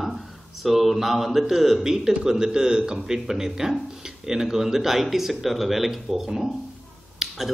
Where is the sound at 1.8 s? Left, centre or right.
Centre.